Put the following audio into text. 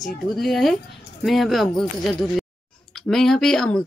दूध लिया है। मैं यहाँ पे अमूल ताज़ा दूध लिया। मैं यहाँ पे अमूल।